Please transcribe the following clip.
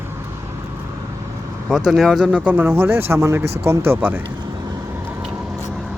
হয়তো নেওয়ার জন্য কম হলে সামান্য কিছু কমতেও পারে।